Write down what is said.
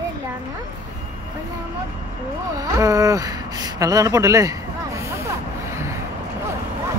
നല്ല തണുപ്പുണ്ടല്ലേ?